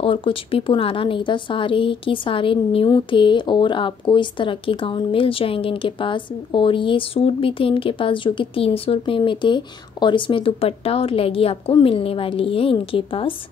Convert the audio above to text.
और कुछ भी पुराना नहीं था, सारे ही की सारे न्यू थे। और आपको इस तरह के गाउन मिल जाएंगे इनके पास। और ये सूट भी थे इनके पास जो कि 300 रुपये में थे और इसमें दुपट्टा और लेगी आपको मिलने वाली है इनके पास।